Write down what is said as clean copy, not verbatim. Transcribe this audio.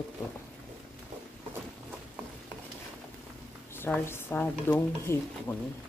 Ito. Sarsadong hipon.